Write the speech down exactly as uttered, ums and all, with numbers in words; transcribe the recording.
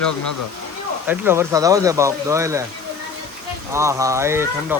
નતો એટલો વરસાદ આવે છે બાપ દોયલે. હા હા, એ ઠંડો.